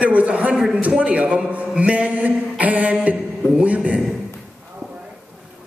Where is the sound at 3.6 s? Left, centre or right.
Right.